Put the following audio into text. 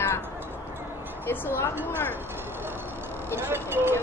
It's a lot more intricate.